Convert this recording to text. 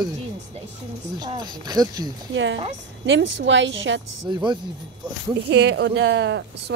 Jeans, da ist schon Das ist Stretchy. Ja. Nimm zwei Schatz. Na, ich weiß nicht. Hier oder.